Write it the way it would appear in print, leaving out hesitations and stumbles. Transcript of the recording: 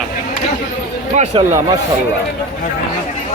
মাশাল্লাহ মাশাল্লাহ।